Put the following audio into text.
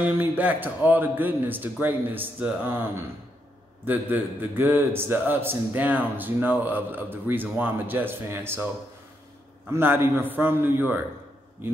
Bringing me back to all the goodness, the greatness, the goods, the ups and downs, you know, of the reason why I'm a Jets fan. So I'm not even from New York.